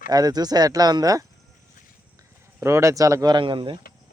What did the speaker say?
అది చూసా ఎట్లా ఉందో, రోడ్ అయితే చాలా ఘోరంగా ఉంది.